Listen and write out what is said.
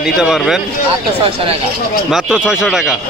নিতে পারবেন। মাত্র 600 টাকা। মাত্র 600 টাকা।